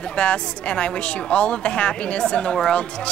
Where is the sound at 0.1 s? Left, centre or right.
Left.